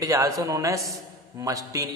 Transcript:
It is also known as mustine.